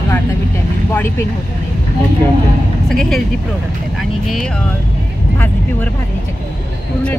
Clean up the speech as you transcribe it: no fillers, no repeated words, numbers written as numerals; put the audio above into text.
वाढतं, vitamin, body pain होत नाही. ओके ओके सगळे हेल्दी प्रोडक्ट आहेत आणि हे भाजणी, प्युअर भाजणी चटणी पूर्ण.